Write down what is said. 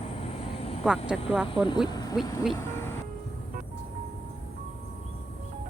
กวักจะกลัวคน อุ๊ย อุ๊ย อุ๊ย